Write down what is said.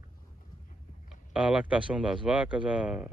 A lactação das vacas, a